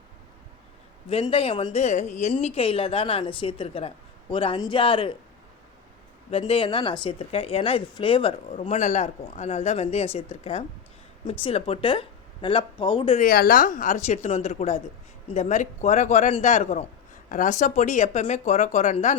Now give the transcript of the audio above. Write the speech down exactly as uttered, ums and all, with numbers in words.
வெந்தயம் வந்து எண்ணிக்கையில் தான் நான் சேர்த்துருக்கிறேன். ஒரு அஞ்சாறு வெந்தயம் தான் நான் சேர்த்துருக்கேன். ஏன்னா இது ஃப்ளேவர் ரொம்ப நல்லாயிருக்கும், அதனால தான் வெந்தயம் சேர்த்துருக்கேன். மிக்சியில் போட்டு நல்லா பவுடரையெல்லாம் அரைச்சி எடுத்துன்னு வந்துடக்கூடாது. இந்த மாதிரி கொர கொரன்னு தான் இருக்கிறோம். ரசப்பொடி எப்போவுமே கொர கொரன்னு தான்.